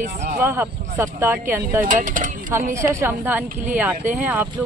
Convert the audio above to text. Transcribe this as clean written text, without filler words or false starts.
सप्ताह के अंतर्गत हमेशा श्रमदान के लिए आते हैं। आप लोग।